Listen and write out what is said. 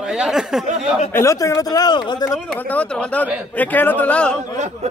El otro en el otro lado. Falta otro, falta otro. Es que es el otro lado.